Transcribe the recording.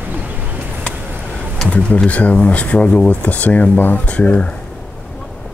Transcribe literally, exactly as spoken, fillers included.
Everybody's having a struggle with the sandbox here.